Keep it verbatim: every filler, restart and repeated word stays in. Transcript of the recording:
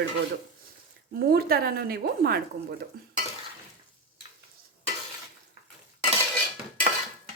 ಬಿಡ್ಬೋದು. ಮೂರು ಥರನೂ ನೀವು ಮಾಡ್ಕೊಬೋದು.